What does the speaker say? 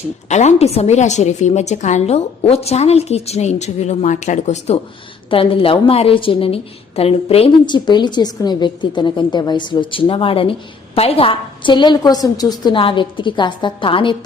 అలాంటి సమీరా షరీఫ్ ఈ మధ్య కాలంలో ఓ ఛానల్ కి ఇచ్చిన ఇంటర్వ్యూలో మాట్లాడుకొస్తూ తనది లవ్ మ్యారేజ్ ఏనని, తనను ప్రేమించి పెళ్లి చేసుకునే వ్యక్తి తనకంటే వయసులో చిన్నవాడని, పైగా చెల్లెల కోసం చూస్తున్న ఆ వ్యక్తికి కాస్త తానే